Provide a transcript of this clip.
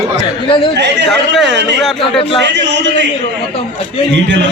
జరిపే, నువ్వే అట్లుంటే ఎట్లా? ఈటెల.